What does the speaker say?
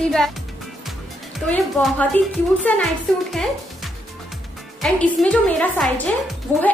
तो ये बहुत ही क्यूट सा नाइट सूट है एंड इसमें जो मेरा साइज है वो है।